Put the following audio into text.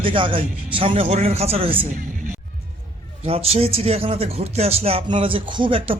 দিকে আগাই, সামনে হরিণের খাঁচা রয়েছে। রাজশাহী চিড়িয়াখানাতে ঘুরতে আসলে আপনারা যে খুব একটা